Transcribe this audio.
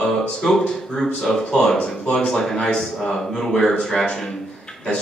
Scoped groups of plugs, and plugs like a nice middleware abstraction that's